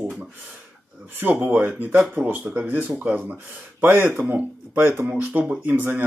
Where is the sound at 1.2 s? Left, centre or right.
Right.